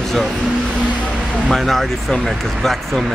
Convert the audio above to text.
Of minority filmmakers, black filmmakers.